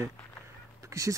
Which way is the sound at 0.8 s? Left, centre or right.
Right.